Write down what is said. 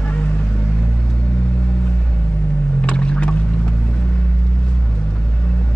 (no speech)